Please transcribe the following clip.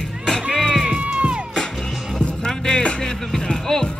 오케이. 상대 댄스입니다. 오.